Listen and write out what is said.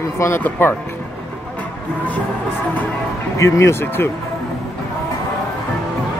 Having fun at the park. Good music too.